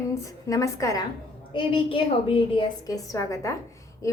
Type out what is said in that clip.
Friends, ನಮಸ್ಕಾರ. AVK hobby ಐಡಿಯಾಸ್ಗೆ ಸ್ವಾಗತ.